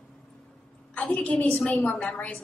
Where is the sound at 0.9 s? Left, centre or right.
Left.